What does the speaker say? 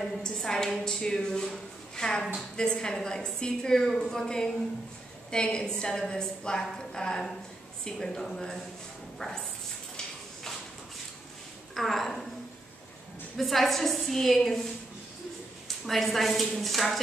Deciding to have this kind of like see-through looking thing instead of this black sequined on the breasts. Besides just seeing my designs be constructed,